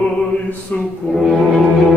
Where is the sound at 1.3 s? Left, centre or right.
Centre.